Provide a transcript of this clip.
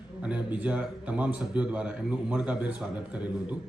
અને બીજા તમામ સભ્યો દ્વારા એમનું ઉમળકાભેર સ્વાગત કરેલું હતું.